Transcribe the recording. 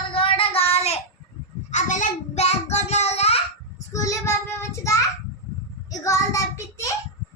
కూడా కాలే. ఆ పిల్ల బ్యాగ్ కొన్నావుగా, స్కూల్ పంపించచ్చుగా, ఈ గోల్ తప్పితే.